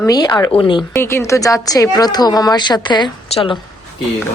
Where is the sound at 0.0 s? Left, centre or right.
Centre.